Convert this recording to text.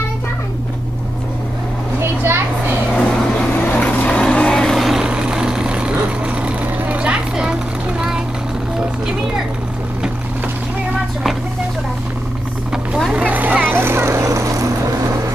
At a time. Hey, Jackson. Jackson. Give me your monster. Give me the dinosaur back. One person at a time.